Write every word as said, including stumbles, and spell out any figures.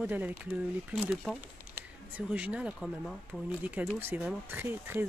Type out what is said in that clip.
Modèle avec le, les plumes de paon. C'est original quand même, hein. Pour une idée cadeau, c'est vraiment très très.